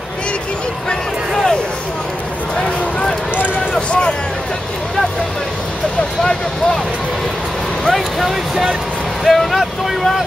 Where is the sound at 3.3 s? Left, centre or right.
Left.